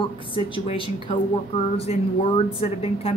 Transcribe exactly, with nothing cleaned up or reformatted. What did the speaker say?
Work situation, co-workers, and words that have been coming.